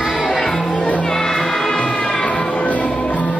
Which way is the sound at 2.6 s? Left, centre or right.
Left.